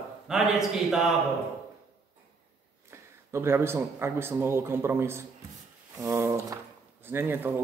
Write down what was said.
Na detský tábor. Dobre, ak by som mohol kompromis. Znenie toho.